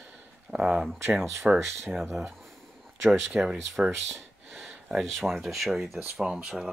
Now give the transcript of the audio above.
channels first, you know, the joist cavities first. I just wanted to show you this foam, so I left.